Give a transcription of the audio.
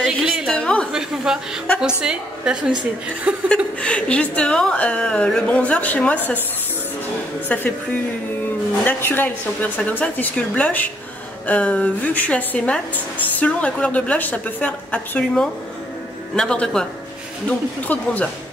Justement, foncé, pas foncé. Justement, le bronzer chez moi, ça fait plus naturel, si on peut dire ça comme ça, puisque le blush, vu que je suis assez mate, selon la couleur de blush, ça peut faire absolument n'importe quoi. Donc trop de bronzer.